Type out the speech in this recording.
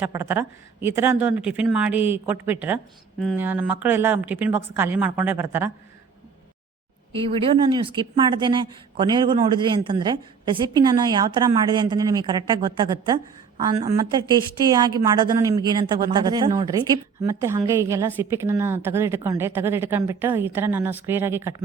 ಇಷ್ಟಪಡ್ತಾರೆ. ಈ ಥರ ಒಂದು ಟಿಫಿನ್ ಮಾಡಿ ಕೊಟ್ಬಿಟ್ರೆ ನಮ್ಮ ಮಕ್ಕಳೆಲ್ಲ ಟಿಫಿನ್ ಬಾಕ್ಸ್ ಖಾಲಿ ಮಾಡ್ಕೊಂಡೇ ಬರ್ತಾರೆ. ಈ ವಿಡಿಯೋನ ನೀವು ಸ್ಕಿಪ್ ಮಾಡ್ದೇನೆ ಕೊನೆವರೆಗೂ ನೋಡಿದ್ರಿ ಅಂತಂದರೆ ರೆಸಿಪಿ ನಾನು ಯಾವ ಥರ ಮಾಡಿದೆ ಅಂತಂದರೆ ನಿಮಗೆ ಕರೆಕ್ಟಾಗಿ ಗೊತ್ತಾಗುತ್ತೆ. ಮತ್ತು ಟೇಸ್ಟಿಯಾಗಿ ಮಾಡೋದನ್ನು ನಿಮ್ಗೆ ಏನಂತ ಗೊತ್ತಾಗುತ್ತೆ ನೋಡಿರಿ. ಸ್ಕಿಪ್ ಮತ್ತು ಹಾಗೆ ಈಗೆಲ್ಲ ಸಿಪ್ಪಿಗೆ ನಾನು ತೆಗೆದಿಟ್ಕೊಂಡೆ. ತೆಗೆದಿಟ್ಕೊಂಡ್ಬಿಟ್ಟು ಈ ಥರ ನಾನು ಸ್ಕ್ವೇರಾಗಿ ಕಟ್.